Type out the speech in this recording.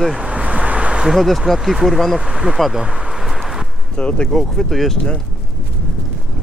Wychodzę z klatki, kurwa, no pada. Co do tego uchwytu jeszcze.